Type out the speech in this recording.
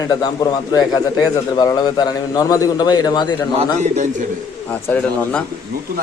এটা দাম পুরো মাত্র 1000 টাকা। যাদের ভালো লাগবে তারা নেবেন। নর্মাদি কোনটা ভাই? এটা মাদি, এটা নর না? মাদি ডাইন সাইডে। আচ্ছা, এটা নর না? নতুন।